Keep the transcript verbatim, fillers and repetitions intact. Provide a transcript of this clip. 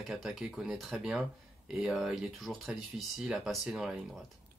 Takatake connaît très bien et euh, il est toujours très difficile à passer dans la ligne droite.